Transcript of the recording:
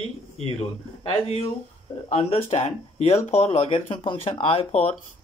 E rule. As you understand, L for logarithm function, I for